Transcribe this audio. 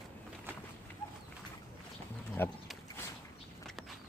ครับ